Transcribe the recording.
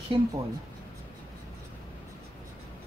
Simple.